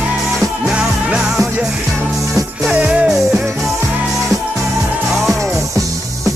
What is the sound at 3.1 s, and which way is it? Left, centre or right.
Music, centre.